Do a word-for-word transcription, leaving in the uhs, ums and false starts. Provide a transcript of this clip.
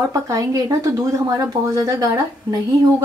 और पकाएंगे ना तो दूध हमारा बहुत ज़्यादा गाढ़ा नहीं होगा।